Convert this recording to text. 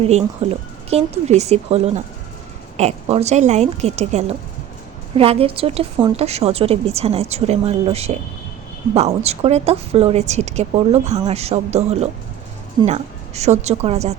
Ring হলো, কিন্তু receive হলো না। এক পর্যায়ে লাইন কেটে গেল। রাগের চোটে ফোনটা সজোরে বিছানায় ছুঁড়ে মারল সে। বাউন্স করে তা ফ্লোরে ছিটকে পড়ল, ভাঙার শব্দ হলো। না, সহ্য করা যাচ্ছে।